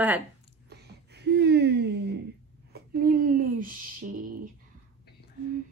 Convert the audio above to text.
Go ahead. Let me see.